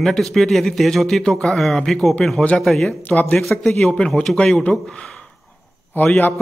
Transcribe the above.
Net speed यदि तेज़ होती तो अभी को ओपन हो जाता है ये। तो आप देख सकते हैं कि ओपन हो चुका है यूट्यूब और ये आपका।